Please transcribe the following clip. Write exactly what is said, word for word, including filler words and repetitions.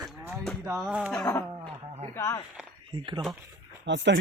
இருக்கா? எங்கடா? அத்தாடி.